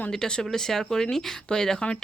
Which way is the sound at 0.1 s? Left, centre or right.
Centre.